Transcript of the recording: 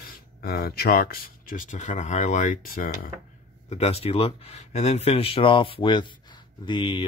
chalks just to kind of highlight the dusty look, and then finished it off with the